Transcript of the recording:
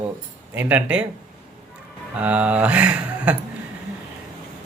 ఏంటంటే.